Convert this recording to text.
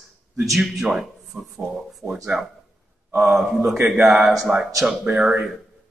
The juke joint, for example. If you look at guys like Chuck Berry and